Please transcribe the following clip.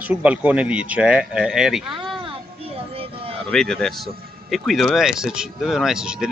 Sul balcone lì c'è Eric. Ah, sì, lo vedo. Ah, lo vedi adesso? E qui dovevano esserci delle